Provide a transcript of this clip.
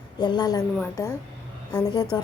వెళ్ళాలన్నమాట. అందుకే.